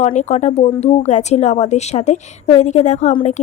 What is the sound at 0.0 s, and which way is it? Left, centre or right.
A woman's voice, left.